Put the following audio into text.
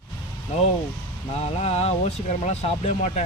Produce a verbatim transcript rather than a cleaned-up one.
No, நான்லாம் ஓசிக்கிழமெல்லாம் சாப்பிடவே மாட்டேன்.